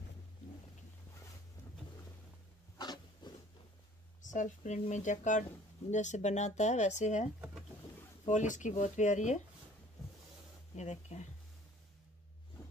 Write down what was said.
Self print में Jaccard जैसे बनाता है वैसे है। फॉल इसकी बहुत प्यारी है, ये देखें।